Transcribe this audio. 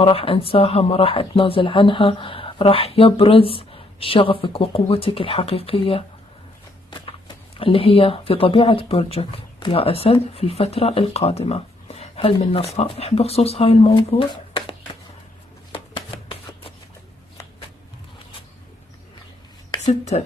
راح أنساها، ما راح أتنازل عنها. راح يبرز شغفك وقوتك الحقيقية اللي هي في طبيعة برجك يا أسد في الفترة القادمة. هل من نصائح بخصوص هاي الموضوع؟ ستة.